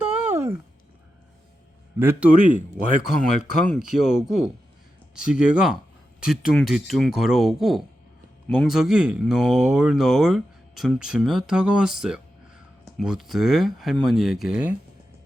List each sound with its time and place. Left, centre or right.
0.0 s a sound: centre
2.0 s speech: centre
2.5 s speech: right
3.7 s speech: centre